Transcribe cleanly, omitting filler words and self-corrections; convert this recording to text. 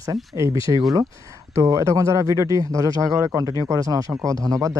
এই বিষয়গুলো। তো এতক্ষণ যারা ভিডিওটি ধৈর্য সহকারে কন্টিনিউ করেছেন অসংখ্য ধন্যবাদ।